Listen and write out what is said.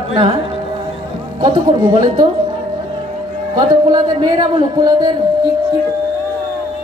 না কত করবো বলেন তো? কত পোলাদের, মেয়েরা বলো পোলাদের কি কি।